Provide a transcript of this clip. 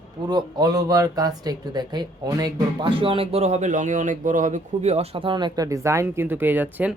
পুরো all over কাজটা একটু দেখাই, অনেক বড়, পাশে অনেক বড় হবে, লংয়ে অনেক বড় হবে। খুবই অসাধারণ একটা ডিজাইন কিন্তু পেয়ে যাচ্ছেন।